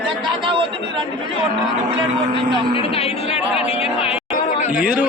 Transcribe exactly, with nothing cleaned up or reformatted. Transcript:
இரு.